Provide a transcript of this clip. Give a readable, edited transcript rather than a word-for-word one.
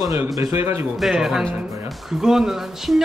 을 매수해가지고 네, 거예요? 그거는 한 10년.